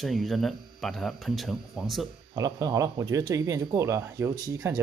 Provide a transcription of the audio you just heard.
剩余的呢，把它喷成黄色。好了，喷好了，我觉得这一遍就够了，油漆看起来。